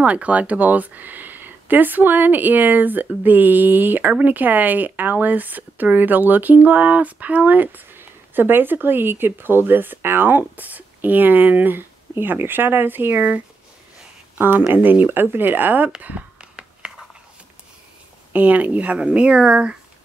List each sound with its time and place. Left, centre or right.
0.0 s speech: right
14.7 s speech: right
16.3 s whispering: centre
18.3 s speech: right